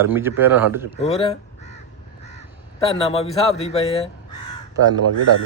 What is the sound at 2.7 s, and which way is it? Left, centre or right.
Speech, centre.